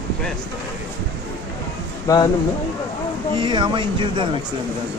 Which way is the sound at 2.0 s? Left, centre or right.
Centre.